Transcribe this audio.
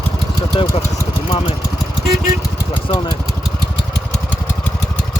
Światełka, wszystko tu mamy. Klaksony.